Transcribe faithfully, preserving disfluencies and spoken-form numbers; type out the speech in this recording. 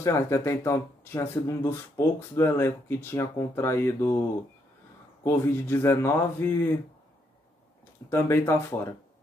Ferraz, que até então tinha sido um dos poucos do elenco que tinha contraído covid dezenove, também tá fora.